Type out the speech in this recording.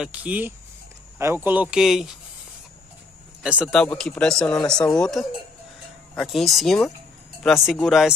Aqui, aí eu coloquei essa tábua aqui pressionando essa outra aqui em cima para segurar.